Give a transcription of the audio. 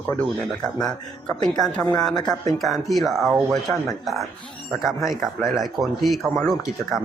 ก็ดูเนี่ยนะครับนะก็เป็นการทำงานนะครับเป็นการที่เราเอาเวอร์ชั่นต่างๆนะครับให้กับหลาย ๆ คนที่เข้ามาร่วมกิจกรรม